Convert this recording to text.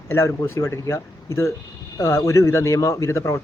എല്ലാവരും പോസിറ്റീവായിട്ടിരിക്കുക. ഇത് ഒരുവിധ നിയമവിരുദ്ധ പ്രവർത്തനം.